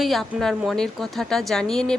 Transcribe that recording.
আপনার মনের কথাটা জানিয়ে নেবেন।